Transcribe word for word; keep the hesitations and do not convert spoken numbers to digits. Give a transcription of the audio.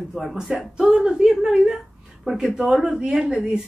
En tu alma. O sea, todos los días Navidad, porque todos los días le dice.